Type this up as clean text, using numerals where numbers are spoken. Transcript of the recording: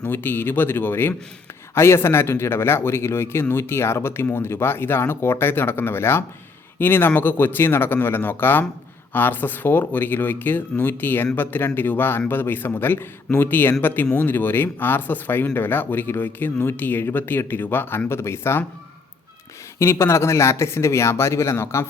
120 രൂപ വരെയും. ISNR 20യുടെ വില ഒരു കിലോയ്ക്ക് 163 രൂപ. ഇതാണ് കോട്ടയത്ത് നടക്കുന്ന വില. ഇനി നമുക്ക് കൊച്ചിയിൽ നടക്കുന്ന വില നോക്കാം. RSS 4 ഒരു കിലോയ്ക്ക് 182 രൂപ 50 പൈസ മുതൽ 183 രൂപ വരെയും. RSS 5-ന്റെ വില ഒരു കിലോയ്ക്ക് 178 രൂപ 50 പൈസ. ഇനിയിപ്പോൾ നടക്കുന്ന ലാറ്റക്സിന്റെ വ്യാപാരി വില നോക്കാം.